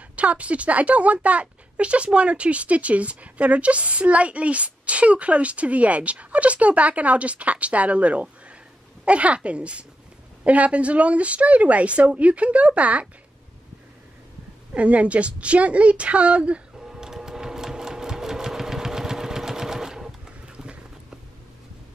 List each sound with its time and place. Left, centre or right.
0.1 s speech: right
14.7 s speech: right
16.7 s sewing machine: centre